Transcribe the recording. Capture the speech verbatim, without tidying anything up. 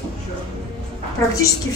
Практически.